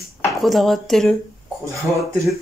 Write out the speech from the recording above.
こだわってる。こだわってる。